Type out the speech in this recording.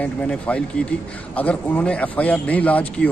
मैंने फाइल की थी। अगर उन्होंने एफआईआर नहीं लॉन्च की।